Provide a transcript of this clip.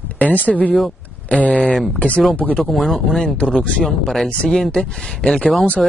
En este vídeo, que sirva un poquito como una introducción para el siguiente, en el que vamos a ver.